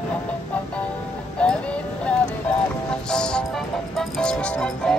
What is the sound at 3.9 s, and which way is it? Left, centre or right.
Speech, centre.